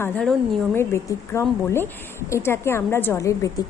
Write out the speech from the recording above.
সাধারণ নিয়মের ব্যতিক্রম বলে এটাকে আমরা জলের ব্যতিক্রম।